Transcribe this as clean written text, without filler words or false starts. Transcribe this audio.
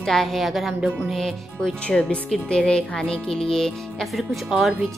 है, अगर हम लोग उन्हें कुछ बिस्किट दे रहे हैं खाने के लिए या फिर कुछ और भी।